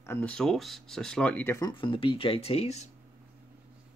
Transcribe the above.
And the source, so slightly different from the BJTs.